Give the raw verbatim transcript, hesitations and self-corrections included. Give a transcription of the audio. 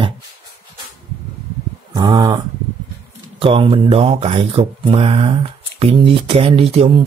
Đó. Còn mình đo cái cục mà pin niken lithium.